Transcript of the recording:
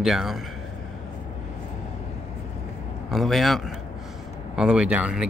Down. All the way out. All the way down. And